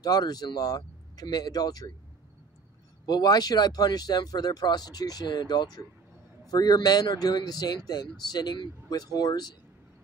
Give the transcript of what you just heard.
Daughters-in-law commit adultery. But why should I punish them for their prostitution and adultery? For your men are doing the same thing, sinning with whores.